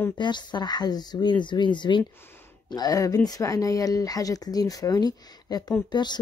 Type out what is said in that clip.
بامبرز صراحة زوين زوين زوين. بالنسبة انايا الحاجات اللي نفعوني بامبرز.